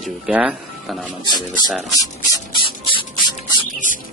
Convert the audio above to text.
Juga tanaman cabai besar.